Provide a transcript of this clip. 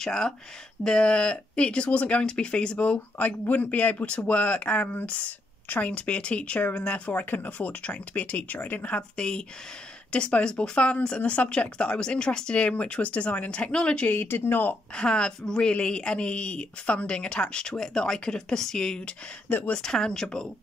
It just wasn't going to be feasible. I wouldn't be able to work and train to be a teacher, and therefore I couldn't afford to train to be a teacher. I didn't have the disposable funds, and the subject that I was interested in, which was design and technology, did not have really any funding attached to it that I could have pursued that was tangible.